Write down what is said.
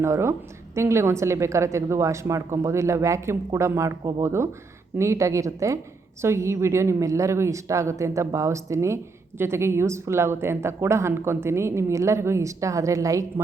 ಅವರು ತಿಂಗಳಿಗೆ ಒಂದ್ಸಲ ಬೇಕಾದ್ರೆ ತೆಗೆದು ವಾಶ್ ಮಾಡ್ಕೊಬೋದು, ಇಲ್ಲ ವ್ಯಾಕ್ಯೂಮ್ ಕೂಡ ಮಾಡ್ಕೋಬೋದು, ನೀಟಾಗಿರುತ್ತೆ. ಸೊ ಈ ವಿಡಿಯೋ ನಿಮ್ಮೆಲ್ಲರಿಗೂ ಇಷ್ಟ ಆಗುತ್ತೆ ಅಂತ ಭಾವಿಸ್ತೀನಿ, ಜೊತೆಗೆ ಯೂಸ್ಫುಲ್ ಆಗುತ್ತೆ ಅಂತ ಕೂಡ ಅಂದ್ಕೊತೀನಿ. ನಿಮಗೆಲ್ಲರಿಗೂ ಇಷ್ಟ ಆದರೆ ಲೈಕ್.